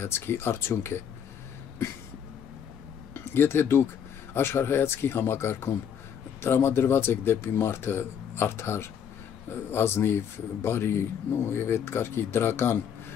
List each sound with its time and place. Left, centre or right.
0.0 s speech: left
3.2 s speech: left